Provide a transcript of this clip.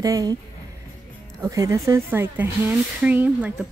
Today. Okay, this is like the hand cream, like the